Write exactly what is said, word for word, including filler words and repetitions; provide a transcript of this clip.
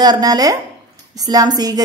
പറഞ്ഞാല് ഇസ്ലാം സ്വീകരിച്ചു.